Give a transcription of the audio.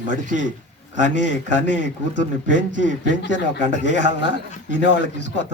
మడిచి కని కని కూతుర్ని పెంచి పెంచి అని ఒక గంట చేయాలన్నా ఇనే వాళ్ళకి ఇసుకొస్తుంది.